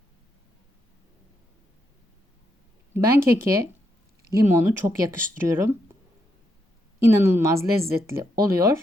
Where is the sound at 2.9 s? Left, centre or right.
Centre.